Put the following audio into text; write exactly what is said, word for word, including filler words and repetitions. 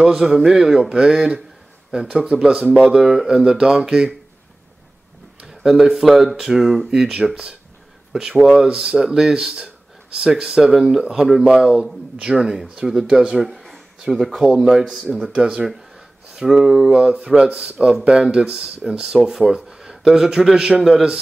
Joseph immediately obeyed and took the Blessed Mother and the donkey, and they fled to Egypt, which was at least six, seven hundred mile journey through the desert, through the cold nights in the desert, through uh, threats of bandits and so forth. There's a tradition that is